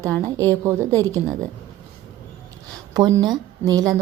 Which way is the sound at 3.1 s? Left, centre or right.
Centre.